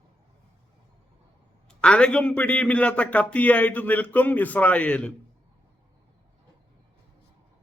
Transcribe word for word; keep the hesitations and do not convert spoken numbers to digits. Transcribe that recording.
അലകും പിടിയുമില്ലാത്ത കത്തിയായിട്ട് നിൽക്കും ഇസ്രായേൽ.